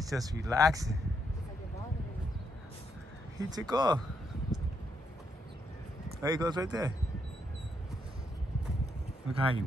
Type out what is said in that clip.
Just relaxing. He took off. There he goes right there. Look how he